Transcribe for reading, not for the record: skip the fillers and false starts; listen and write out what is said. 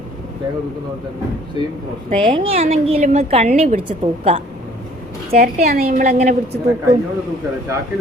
തേങ്ങ തൂക്കുന്ന പോലെ തന്നെ സെയിം പ്രോസസ്. തേങ്ങയാണെങ്കിലും കണ്ണി പിടിച്ച് തൂക്കാം. ചിരട്ടയാണെങ്കിൽ നമ്മളെങ്ങനെ പിടിച്ച് തൂക്കും? കൈയോട് തൂക്കല്ല, ചാക്കിൽ.